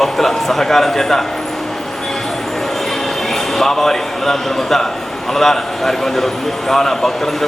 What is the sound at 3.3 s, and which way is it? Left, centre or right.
A man's voice, centre.